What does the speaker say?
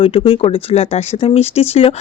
ওইটুকুই করেছিল। আর তার সাথে মিষ্টি ছিল।